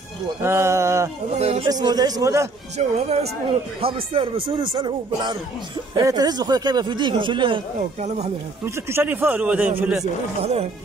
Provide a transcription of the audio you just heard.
اسمه ده، اسمه ده. شو هذا اسمه هامستر بسوري سلهوب بالعربي. إيه تهز خويا كيف في يديك مش ولا؟ على محلها. مش عليه فار هو ده مش ولا؟ محلاها.